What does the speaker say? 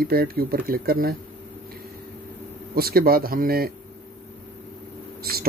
Pad के ऊपर click करना है। उसके बाद हमने।